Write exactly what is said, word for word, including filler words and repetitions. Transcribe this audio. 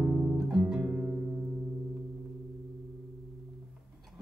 (no speech)